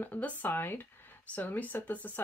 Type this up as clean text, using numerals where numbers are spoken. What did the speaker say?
The side. So let me set this aside.